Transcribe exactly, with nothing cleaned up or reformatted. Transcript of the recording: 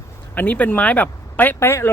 อันนี้เป็นไม้แบบเป๊ะๆเลย